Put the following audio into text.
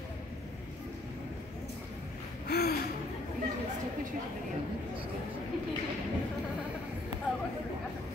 Still pictures or video?